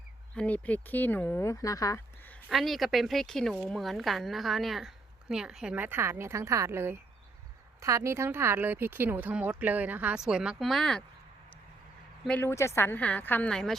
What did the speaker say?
อันนี้พริกขี้หนูนะคะ อันนี้ก็เป็นพริกขี้หนูเหมือนกันนะคะ เนี่ย เนี่ยเห็นไหมถาดเนี่ยทั้งถาดเลย ถาดนี้ทั้งถาดเลยพริกขี้หนูทั้งหมดเลยนะคะ สวยมากๆ ไม่รู้จะสรรหาคำไหนมา